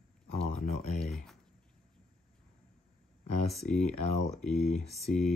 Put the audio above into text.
Oh, no A. S-E-L-E-C.